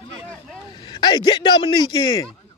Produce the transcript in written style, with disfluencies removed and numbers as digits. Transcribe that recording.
Hey, get Dominique in.